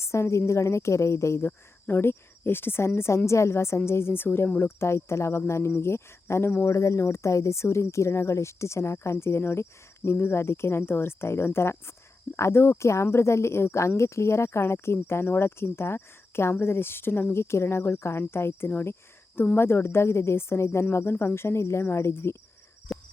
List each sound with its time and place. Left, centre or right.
0.0 s speech: left
6.7 s speech: left
22.9 s a sound: centre